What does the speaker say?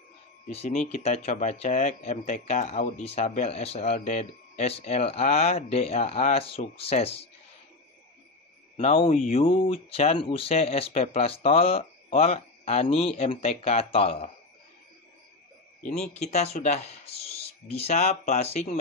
Di sini kita coba cek MTK out disable SLD SLA DAA sukses. Now you can use SP Plus Tool or any MTK tool. Ini kita sudah bisa flashing.